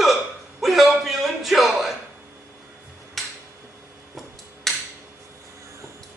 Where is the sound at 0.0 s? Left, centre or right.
Centre.